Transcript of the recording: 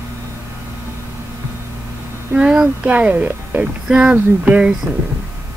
I don't get it. It sounds embarrassing.